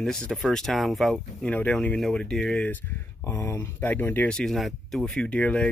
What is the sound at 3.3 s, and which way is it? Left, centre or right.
Speech, left.